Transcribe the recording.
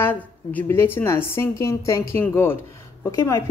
Jubilating and singing, thanking God. Okay, my